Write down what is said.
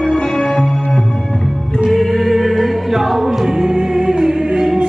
月有圓。